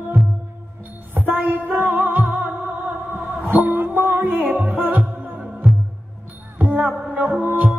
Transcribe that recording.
ใส่กลอน คงไม่พัก หลับนอ